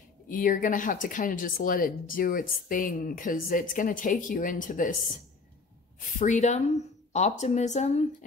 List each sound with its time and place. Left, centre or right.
0.3 s speech: left
5.9 s speech: left